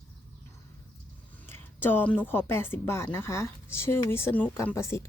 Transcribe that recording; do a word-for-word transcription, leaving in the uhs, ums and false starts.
จอมหนูขอแปดสิบบาทนะคะ ชื่อวิษณุกรรมประสิทธิ์